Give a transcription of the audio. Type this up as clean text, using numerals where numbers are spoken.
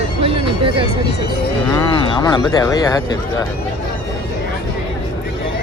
ખોલ્યું ને ભેગા સડી સડી. હમણાં બધા વયા હાથે જ.